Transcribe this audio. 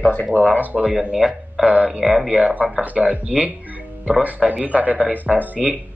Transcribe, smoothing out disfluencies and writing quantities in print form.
Oksitosin ulang 10 unit IM biar kontraksi lagi. Terus tadi kateterisasi.